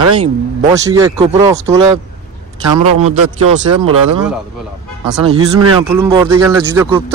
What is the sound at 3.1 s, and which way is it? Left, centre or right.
Speech, right.